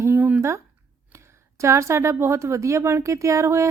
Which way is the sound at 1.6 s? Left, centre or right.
Right.